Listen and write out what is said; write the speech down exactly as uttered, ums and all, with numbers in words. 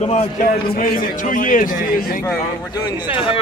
Come on, Kelly, we've been waiting two years to hear you. We're doing this.